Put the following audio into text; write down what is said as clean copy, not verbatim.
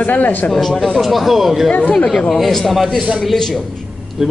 Προκαλέσατε. Προσπαθώ, κύριε. Αυτό λέω κι εγώ. Σταματήστε να μιλήσει όμως.